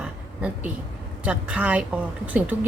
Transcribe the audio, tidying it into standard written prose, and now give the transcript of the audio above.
นั่นเองจะคลายออกทุกสิ่งทุก